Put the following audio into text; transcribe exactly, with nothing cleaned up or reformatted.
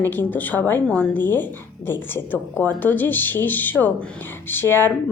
কিন্তু সবাই মন দিয়ে দেখছে। তো কত যে শিষ্য সে আর।